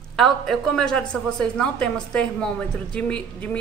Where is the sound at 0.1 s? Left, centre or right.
Centre.